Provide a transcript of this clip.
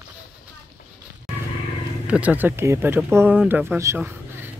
Tuaj txog txoj kev pais rau puag nram vaj zos,